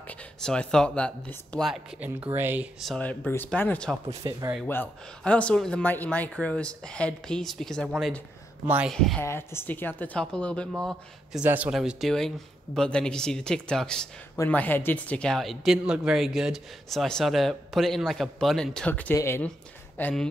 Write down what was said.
So I thought that this black and grey sort of Bruce Banner top would fit very well. I also went with the Mighty Microz headpiece because I wanted my hair to stick out the top a little bit more, because that's what I was doing. But then if you see the TikToks, when my hair did stick out, it didn't look very good. So I sort of put it in like a bun and tucked it in. And